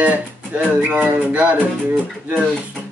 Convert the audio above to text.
Just gotta do, just.